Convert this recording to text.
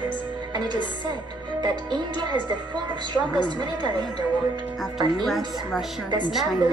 And it is said that India has the fourth strongest military in the world. After US, Russia, and China.